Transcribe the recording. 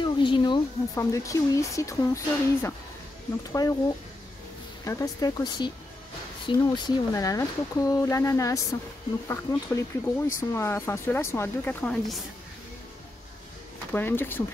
Originaux en forme de kiwi, citron, cerise. Donc 3 €. La pastèque aussi. Sinon aussi, on a la noix de coco, l'ananas. Donc par contre, les plus gros, ils sont à, enfin ceux-là sont à 2,90. On pourrait même dire qu'ils sont